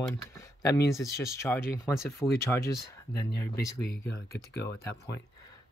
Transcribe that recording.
That means it's just charging. Once it fully charges, then you're basically good to go at that point.